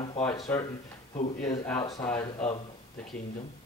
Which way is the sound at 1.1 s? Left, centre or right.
Left.